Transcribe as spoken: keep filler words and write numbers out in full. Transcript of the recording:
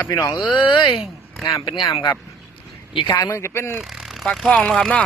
พี่น้องเอ้ยงามเป็นงามครับ อีกข้างหนึงจะเป็นฟักทองนะครับเนาะ